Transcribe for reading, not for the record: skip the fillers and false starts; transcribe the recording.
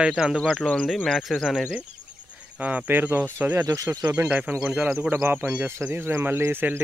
అయితే అందుబాటులో ఉంది. మ్యాక్సెస్ అనేది పేరుతో వస్తుంది. అజోక్సిస్ట్రోబిన్ డైఫెన్కొనజోల్ అది కూడా బాగా పనిచేస్తుంది. సో మళ్ళీ సెల్.